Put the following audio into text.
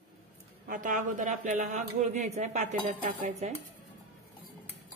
आता अगोदर आपल्याला हा गूळ घ्यायचा आहे, पातेल्यात टाकायचा आहे.